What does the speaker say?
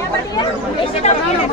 বেশি দাম।